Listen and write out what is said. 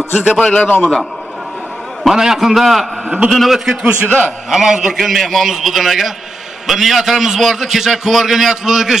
Qiziltepaliklar nomidan. Mana yaqinda bu dunyo o'tib ketgusida, hammamiz bir kun mehmonmiz bu dunyoga. Bir niyatimiz bordi, kecha kuvarga niyat qildik.